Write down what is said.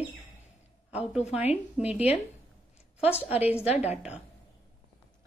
How to find median? First arrange the data.